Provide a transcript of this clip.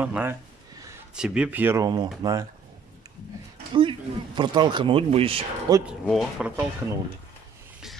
На. Тебе первому, на. Ой, протолкнуть бы еще. Вот, во, протолкнули.